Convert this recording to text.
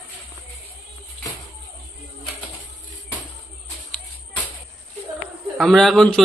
আমরা এখন।